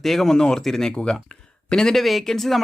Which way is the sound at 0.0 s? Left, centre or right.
Centre.